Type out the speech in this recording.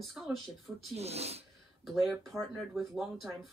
Scholarship for Teens. Blair partnered with longtime